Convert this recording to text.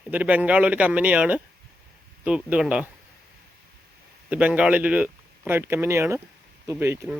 ഇതൊരു ബംഗാളൊരു കമ്പനിയാണ്. ഇത് കണ്ടോ, ഇത് ബംഗാളിലൊരു പ്രൈവറ്റ് കമ്പനിയാണ് ഇത് ഉപയോഗിക്കുന്നത്.